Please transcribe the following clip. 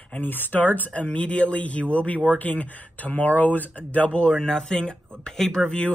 And he starts immediately. He will be working tomorrow's Double or Nothing pay-per-view.